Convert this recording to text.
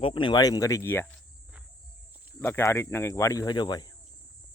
કોકની વાડીમાં કરી ગયા. બાકી આ રીતના કંઈક વાડી હોય જો ભાઈ.